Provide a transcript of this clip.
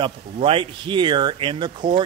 Up right here in the court.